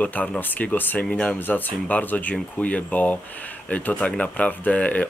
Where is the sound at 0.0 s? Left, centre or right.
Left.